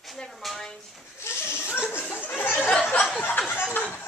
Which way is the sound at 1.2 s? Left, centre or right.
Left.